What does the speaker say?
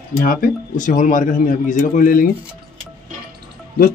यहाँ पे उसे होल मारकर हम यहाँ पे गीजे का पॉइंट ले लेंगे। दोस्तों।